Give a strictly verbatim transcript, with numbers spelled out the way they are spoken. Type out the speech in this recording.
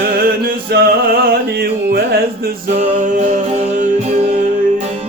Nizani û ez dizanim.